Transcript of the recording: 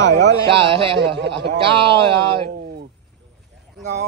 Trời ơi, trời ơi. Ngon.